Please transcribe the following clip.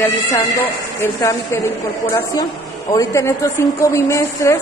Realizando el trámite de incorporación. Ahorita en estos 5 bimestres.